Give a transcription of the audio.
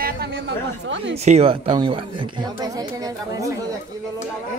Sí, va, están igual aquí. No pensé tener fuerza.